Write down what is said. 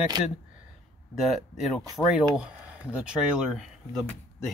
Connected, that it'll cradle the trailer, the